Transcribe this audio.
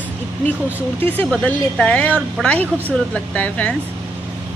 इतनी खूबसूरती से बदल लेता है और बड़ा ही खूबसूरत लगता है फ्रेंड्स।